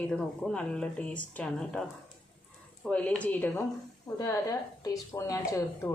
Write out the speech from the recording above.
ചെയ്ത് നോക്കൂ, നല്ല ടേസ്റ്റാണ് കേട്ടോ. വലിയ ജീരകം ഒരു അര ടീസ്പൂൺ ഞാൻ ചേർത്ത്.